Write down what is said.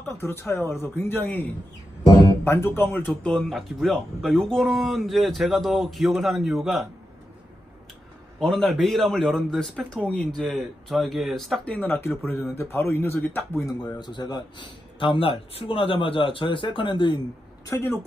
꽉 들어차요. 그래서 굉장히 만족감을 줬던 악기고요. 그러니까 요거는 이제 제가 더 기억을 하는 이유가 어느 날 메일함을 열었는데 스펙통이 이제 저에게 stock돼 있는 악기를 보내줬는데 바로 이 녀석이 딱 보이는 거예요. 그래서 제가 다음날 출근하자마자 저의 second hand인 최진욱.